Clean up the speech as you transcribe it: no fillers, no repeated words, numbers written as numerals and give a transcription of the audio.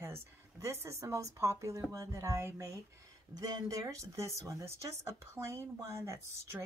Because this is the most popular one that I make. Then there's this one that's just a plain one that's straight.